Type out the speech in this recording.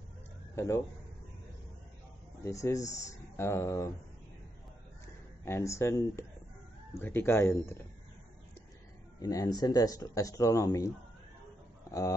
Hello, this is ancient Ghatika Yantra. In ancient astronomy,